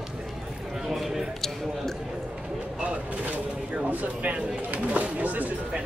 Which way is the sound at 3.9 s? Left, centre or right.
Right.